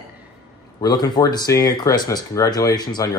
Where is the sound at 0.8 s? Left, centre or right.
Centre.